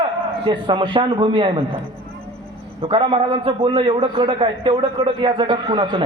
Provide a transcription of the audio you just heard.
ते स्मशानभूमी आहे म्हणतात. तुकाराम महाराजांचं बोलणं एवढं कडक आहे, तेवढं कडक या जगात कुणाचं नाही.